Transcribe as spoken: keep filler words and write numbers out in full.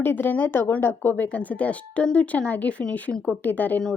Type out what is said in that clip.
ನೋಡಿದ್ರೇ ತೊಗೊಂಡು ಹಾಕ್ಕೋಬೇಕನ್ಸುತ್ತೆ, ಅಷ್ಟೊಂದು ಚೆನ್ನಾಗಿ ಫಿನಿಶಿಂಗ್ ಕೊಟ್ಟಿದ್ದಾರೆ ನೋಡಿ.